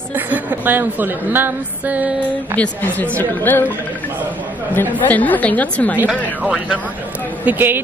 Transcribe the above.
Og hun får lidt mamse. Vi har spist lidt chokolade. Hvem fanden ringer til mig? The gate.